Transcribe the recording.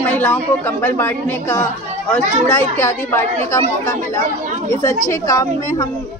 महिलाओं को कंबल बांटने का और चूड़ा इत्यादि बांटने का मौका मिला। इस अच्छे काम में हम।